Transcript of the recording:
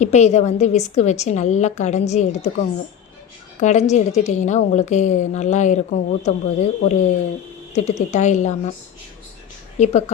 இப்போ இதை வந்து விஸ்கு வச்சு நல்லா கடைஞ்சி எடுத்துக்கோங்க. கடைஞ்சி எடுத்துட்டிங்கன்னா உங்களுக்கு நல்லா இருக்கும் ஊற்றும் போது ஒரு திட்டு திட்டாக இல்லாமல். இப்போ.